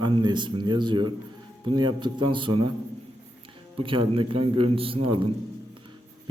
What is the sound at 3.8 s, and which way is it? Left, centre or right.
Speech, centre.